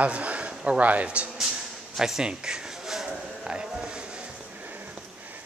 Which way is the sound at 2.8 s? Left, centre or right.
Centre.